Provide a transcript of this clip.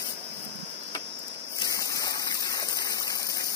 (no speech)